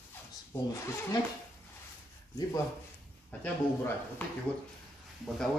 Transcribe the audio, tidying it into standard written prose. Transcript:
Полностью снять, либо хотя бы убрать вот эти вот боковые.